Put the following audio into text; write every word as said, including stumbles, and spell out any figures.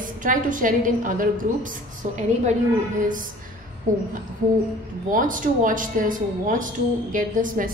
Try to share it in other groups, so anybody who is who who wants to watch this, who wants to get this message.